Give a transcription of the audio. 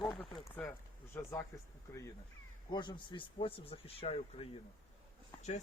Робите, це вже захист України. Кожен в свій спосіб захищає Україну. Честь.